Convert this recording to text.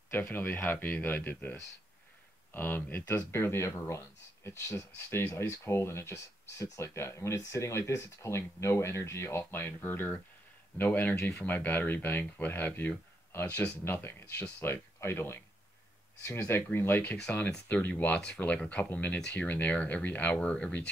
Definitely happy that I did this. It does barely ever runs. It just stays ice cold and it just sits like that. And when it's sitting like this, it's pulling no energy off my inverter, no energy from my battery bank, what have you. It's just nothing. It's just like idling. As soon as that green light kicks on, it's 30 watts for like a couple minutes here and there, every hour, every